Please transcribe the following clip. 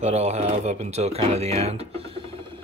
that I'll have up until kind of the end.